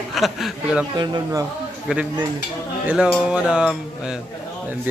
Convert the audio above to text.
Good afternoon, ma'am. Good evening. Hello, madam. Ayan.